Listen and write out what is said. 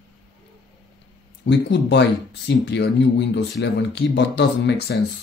We could buy simply a new Windows 11 key, but doesn't make sense.